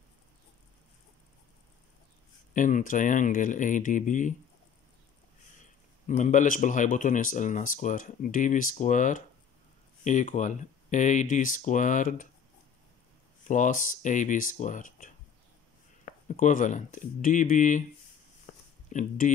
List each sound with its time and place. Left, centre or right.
2.5 s speech: left
6.0 s speech: left
13.5 s speech: left
16.3 s speech: left
18.9 s speech: left